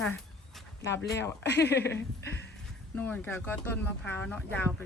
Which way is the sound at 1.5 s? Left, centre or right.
Left.